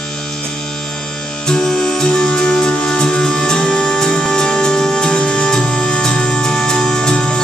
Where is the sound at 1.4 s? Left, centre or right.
Centre.